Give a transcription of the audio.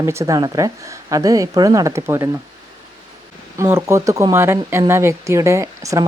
ആരംഭിച്ചതാണത്രേ. അത് ഇപ്പോഴും നടത്തിപ്പോരുന്നു. മൂർക്കോത്ത് കുമാരൻ എന്ന വ്യക്തിയുടെ ശ്രമ.